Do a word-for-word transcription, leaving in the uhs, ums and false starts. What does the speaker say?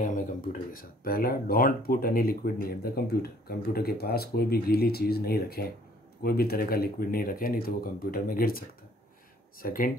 हमें कंप्यूटर के साथ। पहला, don't put any liquid near the computer. Computer के पास कोई भी गीली चीज़ नहीं रखें, कोई भी तरह का लिक्विड नहीं रखें, नहीं तो वो कंप्यूटर में गिर सकता है। सेकंड।